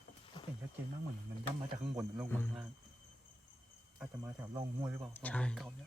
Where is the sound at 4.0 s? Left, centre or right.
Centre.